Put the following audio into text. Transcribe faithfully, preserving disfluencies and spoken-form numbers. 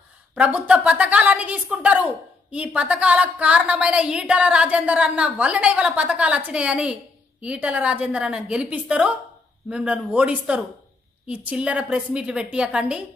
ప్రభుత్వ పథకాలన్నీ తీసుకుంటారు. ఈ పథకాలకు కారణమైన ఈటల రాజేందర్ అన్న వల్లనే ఇవాళ పథకాలు వచ్చినాయని ఈటల రాజేందర్ అన్న గెలిపిస్తారు, మిమ్మల్ని ఓడిస్తారు. ఈ చిల్లర ప్రెస్ మీట్లు పెట్టియకండి.